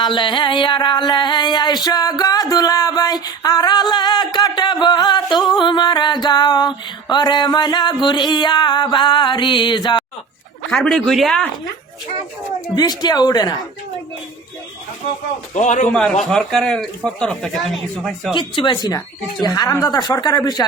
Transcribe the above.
আলে আড়ালে আইস গো দুলাভাই, আড়ালে কাটব তোমার গাও, ওরে ময়না ঘুরিয়া বাড়ি যাও। খারবিড়ি ঘুরিয়া 20 টিয়া উঠে না। তোমার সরকারের তরফ থেকে তুমি কিছু পাইছো? কিচ্ছু পাইছি না। হারামজাদা সরকারের বিষয়।